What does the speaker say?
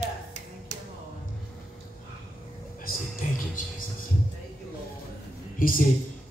I said, thank you, Jesus. Thank you, Lord. He said,